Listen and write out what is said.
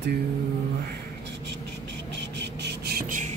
Do.